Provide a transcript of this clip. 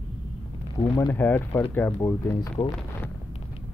Woman hat fur cap बोलते हैं इसको।